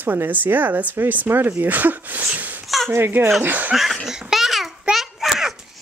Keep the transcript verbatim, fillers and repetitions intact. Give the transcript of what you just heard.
One is, yeah, that's very smart of you. Very good.